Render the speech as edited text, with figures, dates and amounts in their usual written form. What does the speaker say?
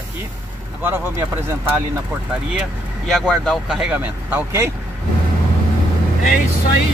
Aqui. Agora eu vou me apresentar ali na portaria e aguardar o carregamento, tá ok? É isso aí,